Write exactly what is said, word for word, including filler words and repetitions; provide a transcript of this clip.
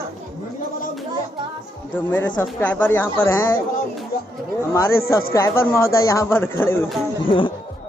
तो मेरे सब्सक्राइबर यहाँ पर हैं, हमारे सब्सक्राइबर महोदय यहाँ पर खड़े हुए हैं।